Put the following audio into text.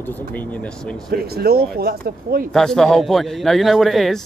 Doesn't mean you're necessarily. But it's lawful. That's the point. That's the whole point. Now, you know what it is?